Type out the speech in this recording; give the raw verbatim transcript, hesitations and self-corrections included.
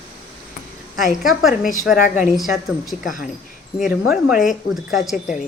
ऐका परमेश्वरा गणेशा तुमची कहाणी. निर्मळ मळे उदकाचे तळे.